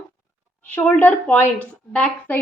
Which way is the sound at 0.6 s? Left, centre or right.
Left.